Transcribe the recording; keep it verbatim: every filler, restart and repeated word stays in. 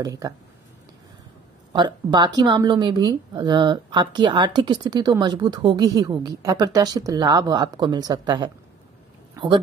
बढ़ेगा। और बाकी मामलों में भी आपकी आर्थिक स्थिति तो मजबूत होगी ही होगी, अप्रत्याशित लाभ आपको मिल सकता है। अगर।